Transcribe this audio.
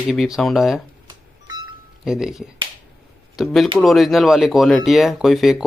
देखिए beep sound आया, ये देखिए, तो बिल्कुल ओरिजिनल वाली क्वालिटी है, कोई फेक।